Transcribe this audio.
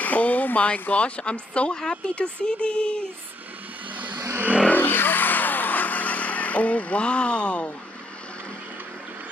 Oh my gosh, I'm so happy to see these. Oh wow.